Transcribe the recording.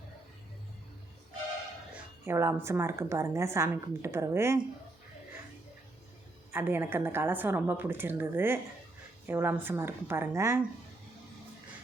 எவ்வளோ அம்சமாக இருக்குது பாருங்கள். சாமி கும்பிட்ட பிறகு அது எனக்கு அந்த கலசம் ரொம்ப பிடிச்சிருந்தது. எவ்வளோ அம்சமாக இருக்கும் பாருங்கள்.